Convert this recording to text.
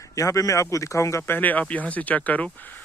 यहाँ पे मैं आपको दिखाऊंगा, पहले आप यहाँ से चेक करो।